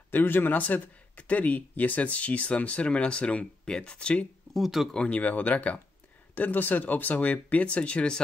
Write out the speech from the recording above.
Teď už jdeme na set, který je set s číslem 71753, Útok ohnivého draka. Tento set obsahuje 560.